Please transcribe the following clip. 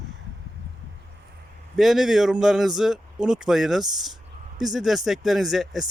Beğeni ve yorumlarınızı unutmayınız. Bizi desteklerinize.